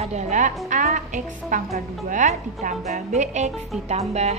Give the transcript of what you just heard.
Adalah AX pangkat 2 ditambah BX ditambah